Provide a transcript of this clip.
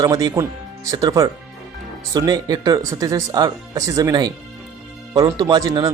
मध्ये एकूण क्षेत्रफळ 0 हेक्टर 47 आर अशी जमीन आहे. परंतु माझी नणंद.